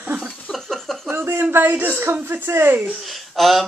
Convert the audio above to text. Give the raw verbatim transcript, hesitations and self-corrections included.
Will the invaders come for tea? Um,